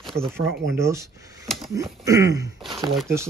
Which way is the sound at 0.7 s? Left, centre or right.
Centre.